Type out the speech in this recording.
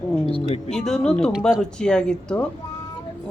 ಇದೂ ತುಂಬ ರುಚಿಯಾಗಿತ್ತು.